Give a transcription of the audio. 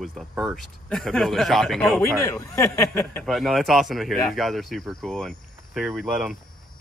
Was the first to build a shopping go-kart. Oh, we knew. But no, that's awesome to hear. Yeah. These guys are super cool, and figured we'd let them